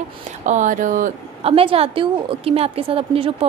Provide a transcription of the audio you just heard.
और अब मैं चाहती हूँ कि मैं आपके साथ अपनी जो